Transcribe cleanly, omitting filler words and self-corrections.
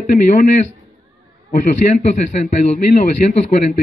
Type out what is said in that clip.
7.862.940.